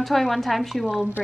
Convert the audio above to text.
Toy one time she will bring.